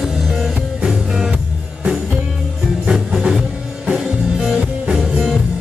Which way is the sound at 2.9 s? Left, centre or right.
Centre.